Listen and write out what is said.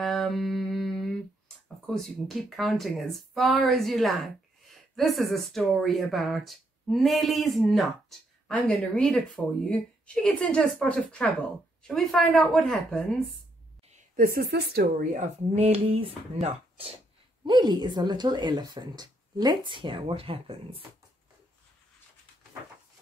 Of course, you can keep counting as far as you like. This is a story about Nellie's Knot. I'm going to read it for you. She gets into a spot of trouble. Shall we find out what happens? This is the story of Nellie's Knot. Nellie is a little elephant. Let's hear what happens.